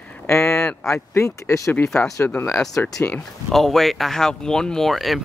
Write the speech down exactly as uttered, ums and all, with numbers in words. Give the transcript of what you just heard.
And I think it should be faster than the S thirteen. Oh wait, I have one more